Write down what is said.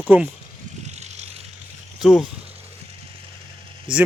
Ту.